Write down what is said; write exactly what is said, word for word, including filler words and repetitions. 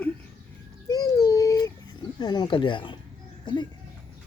Nini. Ano man ka diya? Dali.